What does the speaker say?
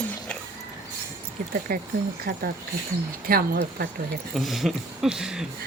इथं काय तुम्ही खातात का तुम्ही, त्यामुळे पाठवायला.